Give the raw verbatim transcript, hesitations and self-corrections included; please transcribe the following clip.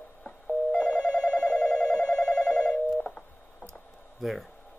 There.